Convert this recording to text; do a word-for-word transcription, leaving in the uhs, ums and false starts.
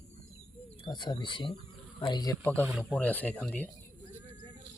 কাঁচা বিচি। আর এই যে পাকাগুলো পড়ে আছে এখান দিয়ে।